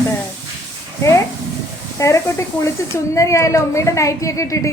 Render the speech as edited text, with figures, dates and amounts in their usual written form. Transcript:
പേരക്കുട്ടി കുളിച്ച് സുന്ദരിയായല്ലോ, ഉമ്മയുടെ നൈറ്റിയൊക്കെ ഇട്ടിട്ട്.